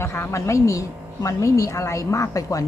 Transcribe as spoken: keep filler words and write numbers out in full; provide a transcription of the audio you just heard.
นะคะ มันไม่มีมันไม่มีอะไรมากไปกว่า